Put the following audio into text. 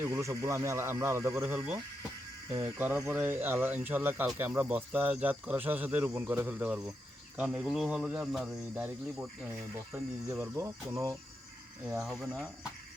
এগুলো সবগুলো আমরা আলাদা করে ফেলবো। করার পরে ইনশাল্লাহ কালকে আমরা বস্তাজাত করার সাথে সাথে রোপণ করে ফেলতে পারবো। কারণ এগুলো হলো যে আপনার ডাইরেক্টলি বস্তায় নিয়ে দিতে পারবো, কোনো হবে না।